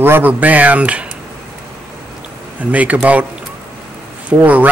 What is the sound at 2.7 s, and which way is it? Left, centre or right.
Speech, right.